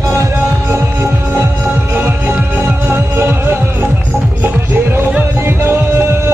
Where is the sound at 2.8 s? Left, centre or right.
Right.